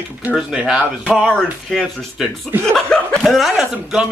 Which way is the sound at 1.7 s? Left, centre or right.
Centre.